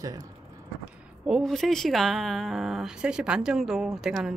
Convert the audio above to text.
오후 3시가 3시 반 정도 돼가는.